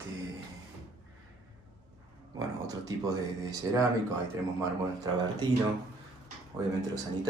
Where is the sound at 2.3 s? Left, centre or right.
Centre.